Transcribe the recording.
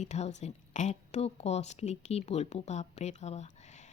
1000, এত কস্টলি কি বলবো, বাপরে বাবা।